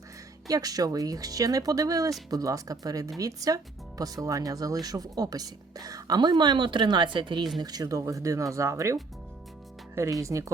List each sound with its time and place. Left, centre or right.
0.4 s speech: right
7.6 s speech: right